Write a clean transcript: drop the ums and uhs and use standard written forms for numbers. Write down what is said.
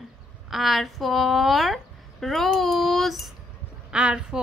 R for rose. R for.